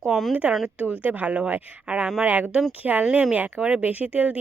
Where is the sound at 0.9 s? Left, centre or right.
Right.